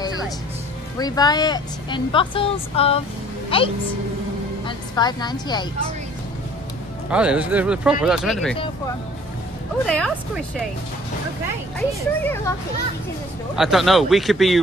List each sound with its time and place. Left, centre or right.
0.9 s a woman's voice: centre
7.1 s speech: centre
9.8 s speech: centre
12.2 s a woman's voice: centre
13.6 s speech: centre